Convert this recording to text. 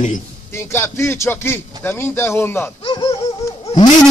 Inkább tiltsa ki, de mindenhonnan. Néni.